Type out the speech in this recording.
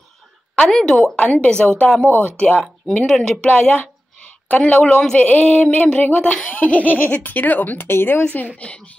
An duh an be zo ta maw tihah min rawn reply a, kan lo lawm ve em em ringawt a, thil awm thei deuh asin.